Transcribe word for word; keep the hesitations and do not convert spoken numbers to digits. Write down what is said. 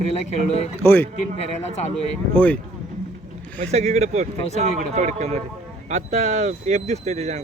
फेरीला खेळलोय. होय. तीन फेऱ्याला चालू आहे. होय. मग सगळीकडे पोहोचतो. हो, सगळीकडे. थोडक्यामध्ये आता एप दिसतोय त्याच्या.